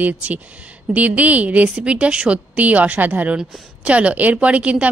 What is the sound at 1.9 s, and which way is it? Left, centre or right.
Speech, centre.